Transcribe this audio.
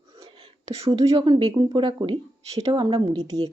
তো শুধু যখন বেগুন পোড়া করি সেটাও আমরা মুড়ি দিয়ে।